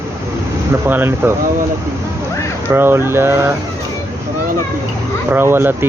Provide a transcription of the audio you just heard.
Ano pangalan nito? Prawalati. Prawalati.